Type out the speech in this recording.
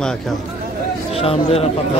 Ака. Шанбера фақат.